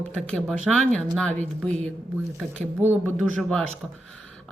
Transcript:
Таке бажання, навіть би якби таке було б дуже важко.